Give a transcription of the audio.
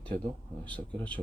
태도. 그렇죠.